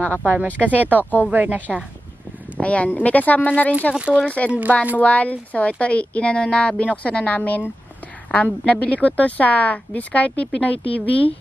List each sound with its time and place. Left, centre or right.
0.0 s speech: left
0.7 s a woman's voice: right
2.6 s a woman's voice: left
3.9 s a woman's voice: centre
4.9 s a woman's voice: left